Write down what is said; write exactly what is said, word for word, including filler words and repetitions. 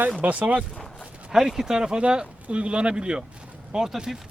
Basamak her iki tarafa da uygulanabiliyor. Portatif.